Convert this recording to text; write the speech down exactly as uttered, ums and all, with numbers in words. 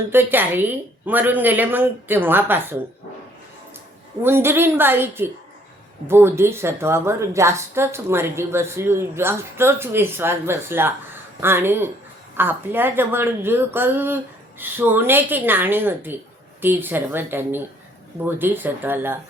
ते चारही मरून गेले. मग तेव्हापासून उंदरीनबाईची बोधिसत्वावर जास्तच मर्जी बसली, जास्तच विश्वास बसला आणि आपल्याजवळ जे काही सोन्याची नाणी होती ती सर्व त्यांनी बोधिसत्वाला.